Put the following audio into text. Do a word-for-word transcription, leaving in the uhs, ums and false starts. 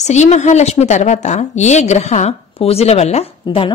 శ్రీ మహాలక్ష్మి తర్వాత ఏ గ్రహ పూజల వల్ల ధనం